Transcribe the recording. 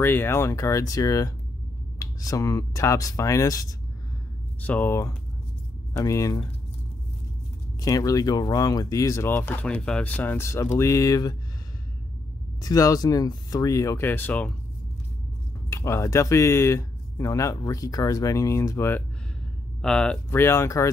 Ray Allen cards here, some Topps Finest. So, I mean, can't really go wrong with these at all for 25 cents. I believe 2003. Okay, so definitely, you know, not rookie cards by any means, but Ray Allen cards.